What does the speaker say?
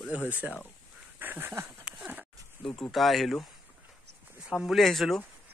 হৈছে আৰু দুটা আহিলোঁ, চাম বুলি আহিছিলোঁ।